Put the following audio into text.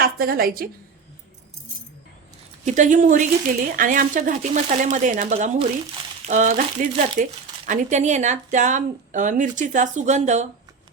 जास्त घालायची. इथं ही मोहरी घेतलेली आणि आमच्या घाटी मसाल्यामध्ये आहे ना बघा मोहरी घातलीच जाते आणि त्यांनी आहे ना त्या मिरचीचा सुगंध.